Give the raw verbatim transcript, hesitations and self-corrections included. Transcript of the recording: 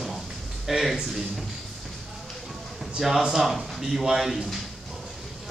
么？A X 零加上 B Y 零。